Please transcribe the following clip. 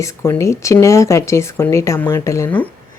చేసుకోండి. చిన్నగా కట్ చేసుకోండి టమాటాలను.